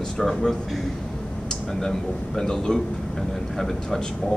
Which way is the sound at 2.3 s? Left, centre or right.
Centre.